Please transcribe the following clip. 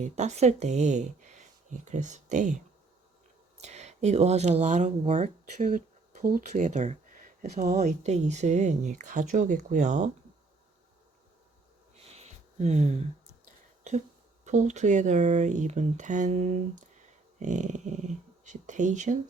땄을 때, 그랬을 때 it was a lot of work to pull together. 그래서 이때 it은 가주어겠고요. To pull together even 10 cetaceans.